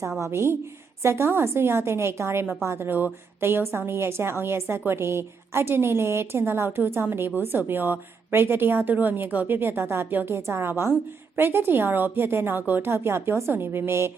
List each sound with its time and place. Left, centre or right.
0.2 s a woman's voice: right